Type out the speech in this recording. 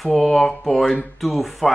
4.25.